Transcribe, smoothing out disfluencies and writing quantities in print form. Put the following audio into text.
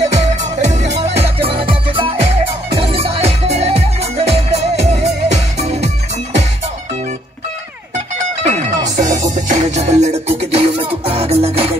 सड़कों पे चले जब लड़कों के दिलों में तू आग लगा दे।